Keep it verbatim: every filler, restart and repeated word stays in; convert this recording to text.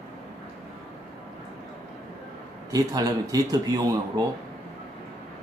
데이트 하려면 데이트 비용으로.